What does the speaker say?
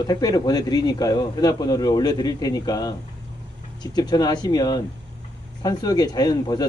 택배를 보내드리니까요. 전화번호를 올려드릴 테니까 직접 전화하시면 산속의 자연 버섯.